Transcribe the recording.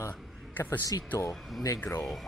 Cafecito Negro.